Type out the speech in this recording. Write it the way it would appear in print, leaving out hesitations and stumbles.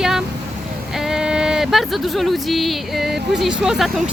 Bardzo dużo ludzi później szło za tą